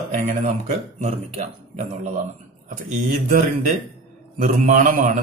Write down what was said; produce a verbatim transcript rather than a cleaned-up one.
എങ്ങനെ നമുക്ക് നിർമ്മിക്കാം എന്നുള്ളതാണ്. അപ്പൊ ഈതറിന്റെ നിർമ്മാണമാണ്.